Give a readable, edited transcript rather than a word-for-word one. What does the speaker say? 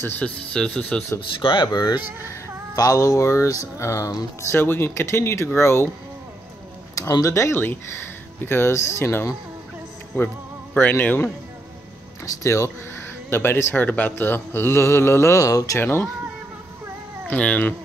Subscribers, followers, so we can continue to grow on the daily, because, you know, we're brand new still. Nobody's heard about the Love channel, and